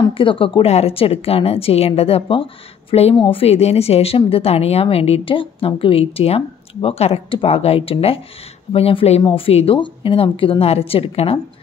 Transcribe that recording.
നമുക്കിതൊക്കെ കൂടെ അരച്ചെടുക്കുകയാണ് ചെയ്യേണ്ടത്. അപ്പോൾ ഫ്ലെയിം ഓഫ് ചെയ്തതിന് ശേഷം ഇത് തണിയാൻ വേണ്ടിയിട്ട് നമുക്ക് വെയിറ്റ് ചെയ്യാം. അപ്പോൾ കറക്റ്റ് പാകമായിട്ടുണ്ട്. അപ്പോൾ ഞാൻ ഫ്ലെയിം ഓഫ് ചെയ്തു. ഇനി നമുക്കിതൊന്ന് അരച്ചെടുക്കണം.